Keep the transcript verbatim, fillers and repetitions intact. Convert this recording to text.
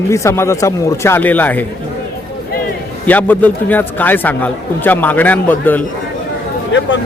कुणबी समाजाचा मोर्चा आलेला आहे, याबद्दल तुम्ही आज काय सांगाल, तुमच्या मागण्यांबद्दल?